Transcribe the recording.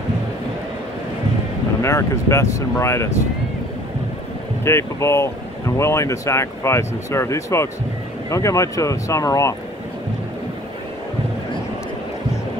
And America's best and brightest, capable and willing to sacrifice and serve. These folks don't get much of a summer off.